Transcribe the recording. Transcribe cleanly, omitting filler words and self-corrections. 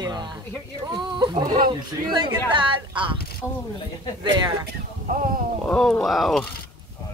Ooh, look at that. Ah, there. Oh, wow.